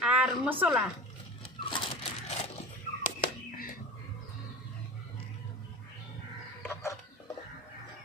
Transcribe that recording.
ᱟᱨ ᱢᱚᱥᱞᱟ᱾